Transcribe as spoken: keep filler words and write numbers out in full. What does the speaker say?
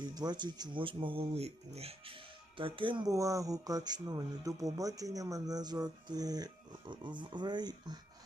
двадцять восьмого липня. Таким була Гукач новини. До побачення, мене звати Вей.